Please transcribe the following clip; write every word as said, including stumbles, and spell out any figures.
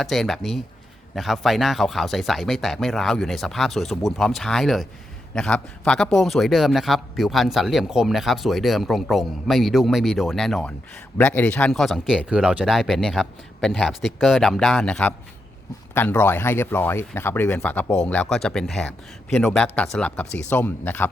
ดเจนแบบนี้ นะครับไฟหน้าขาวๆใสๆไม่แตกไม่ร้าวอยู่ในสภาพสวยสมบูรณ์พร้อมใช้เลยนะครับฝากระโปรงสวยเดิมนะครับผิวพรรณสันเหลี่ยมคมนะครับสวยเดิมตรงๆ ไม่มีดุ้งไม่มีโดนแน่นอน Black Edition ข้อสังเกตคือเราจะได้เป็นเนี่ยครับเป็นแถบสติ๊กเกอร์ดำด้านนะครับ กันรอยให้เรียบร้อยนะครับบริเวณฝากระโปรงแล้วก็จะเป็นแถบ Piano Black ตัดสลับกับสีส้มนะครับ